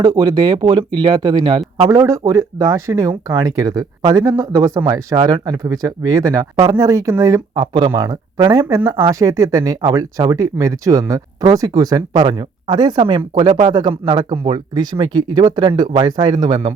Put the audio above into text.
ഒരു ദയ പോലും ഇല്ലാത്തതിനാൽ അവളോട് ഒരു ദാക്ഷിണ്യവും കാണിക്കരുത്. 11 ദിവസമായി ഷാരോൺ അനുഭവിച്ച വേദന പറഞ്ഞറിയിക്കുന്നതിലും അപ്പുറമാണ്. പ്രണയം എന്ന ആശയത്തെ തന്നെ അവൾ ചവിട്ടി മെതിച്ചുവെന്ന് പ്രോസിക്യൂഷൻ പറഞ്ഞു. അതേസമയം കൊലപാതകം നടക്കുമ്പോൾ ഗ്രീഷ്മയ്ക്ക് 22 വയസ്സായിരുന്നുവെന്നും.